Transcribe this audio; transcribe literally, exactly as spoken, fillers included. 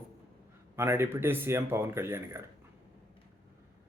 మన deputy CM Pawan Kalyan గారు.